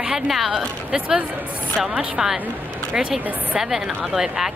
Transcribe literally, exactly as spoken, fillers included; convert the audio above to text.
We're heading out. This was so much fun. We're gonna take the seven all the way back.